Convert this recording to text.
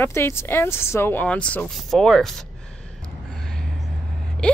Updates, and so on and so forth.